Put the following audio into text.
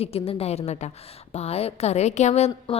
ഇരിക്കുന്നുണ്ടായിരുന്നു കേട്ടോ. അപ്പോൾ ആ കറി വെക്കാൻ.